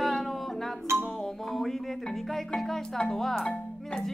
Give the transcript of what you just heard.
の夏の思い出って2回繰り返した後はみんな。